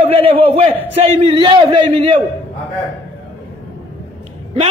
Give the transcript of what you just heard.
Vle leve w vre, se imilye yo vle imilye w.